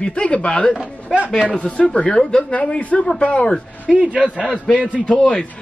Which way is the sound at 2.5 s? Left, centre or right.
Left.